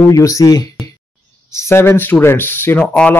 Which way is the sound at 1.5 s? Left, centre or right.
Left.